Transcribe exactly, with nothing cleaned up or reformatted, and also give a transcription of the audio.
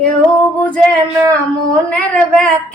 কেউ বুঝে না মনের ব্যথা।